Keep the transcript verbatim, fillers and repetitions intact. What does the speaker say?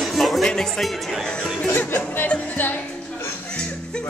Oh, we're getting excited here.